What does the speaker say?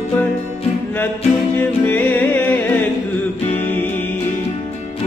पर न तुझ में एक भी।